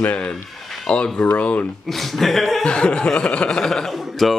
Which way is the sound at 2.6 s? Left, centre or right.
Left.